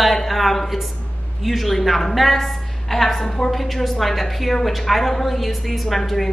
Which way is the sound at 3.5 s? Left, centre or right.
Centre.